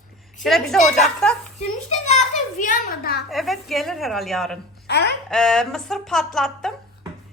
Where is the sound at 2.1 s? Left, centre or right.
Left.